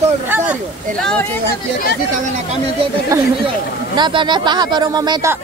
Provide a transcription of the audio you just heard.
Todo el rosario. En la noche yo sentía que así estaba en la cama, sentía que así sentía. No, pero no es paja por un momento.